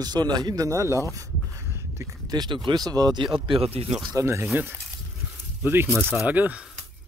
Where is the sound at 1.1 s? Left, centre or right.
Right.